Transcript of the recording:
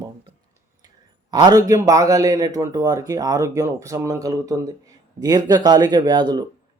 బాగుంటుంది. ఆరోగ్యం బాగాలేనటువంటి వారికి ఆరోగ్యంలో ఉపశమనం కలుగుతుంది. దీర్ఘకాలిక వ్యాధులు.